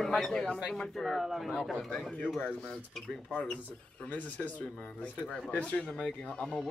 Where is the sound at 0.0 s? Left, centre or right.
Centre.